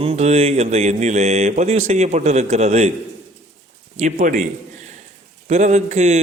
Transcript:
1 என்ற எண்ணிலே பதிவு செய்யப்பட்டிருக்கிறது. இப்படி பிறருக்கு